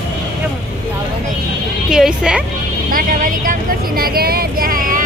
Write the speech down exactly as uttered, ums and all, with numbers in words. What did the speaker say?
কি হয়েছে? বাসা বাড়ি কাম করছি না গে দেখা।